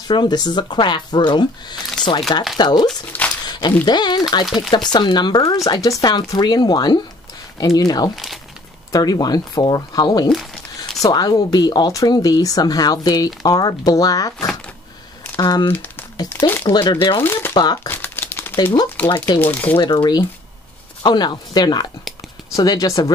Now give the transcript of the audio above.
Room. This is a craft room. So I got those. And then I picked up some numbers. I just found 3 and 1. And you know, 31 for Halloween. So I will be altering these somehow. They are black. I think glitter. They're only $1. They look like they were glittery. Oh no, they're not. So they're just a